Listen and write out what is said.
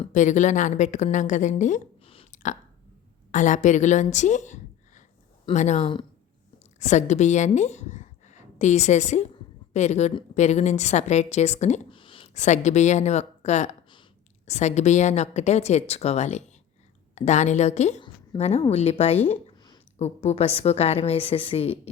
పెరుగులో నానబెట్టుకున్నాం కదండి, అలా పెరుగులోంచి మనం సగ్గుబియ్యాన్ని తీసేసి పెరుగు నుంచి సపరేట్ చేసుకుని సగ్గుబియ్యాన్ని ఒక్కటే చేర్చుకోవాలి. దానిలోకి మనం ఉల్లిపాయ, ఉప్పు, పసుపు, కారం వేసేసి.